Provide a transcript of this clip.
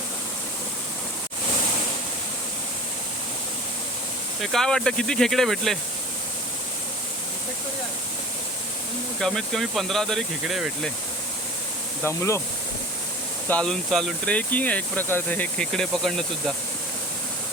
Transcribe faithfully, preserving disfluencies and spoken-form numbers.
ते काय वाटतं, किती खेकडे भेटले? कमीत कमी पंधरा तरी खेकडे भेटले. दमलो चालून चालून. ट्रेकिंग आहे एक प्रकारचं हे खेकडे पकडणं सुद्धा.